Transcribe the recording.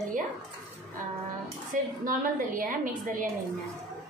दलिया सिर्फ नॉर्मल दलिया है, मिक्स दलिया नहीं है।